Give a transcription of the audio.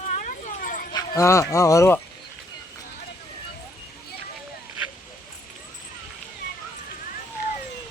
ஆ ஆ வருவா.